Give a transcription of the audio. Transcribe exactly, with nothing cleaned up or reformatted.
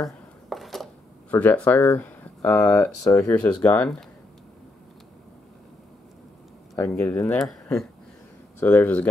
For Jetfire. Uh, so here's his gun. If I can get it in there. So there's his gun.